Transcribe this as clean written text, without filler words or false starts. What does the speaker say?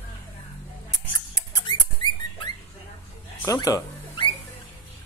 Canta.